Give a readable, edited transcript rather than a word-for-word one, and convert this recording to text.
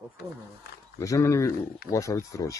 Оформили. Зачем мені ваша відстрочка?